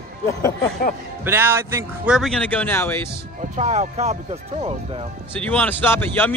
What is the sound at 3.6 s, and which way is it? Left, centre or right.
Speech, right.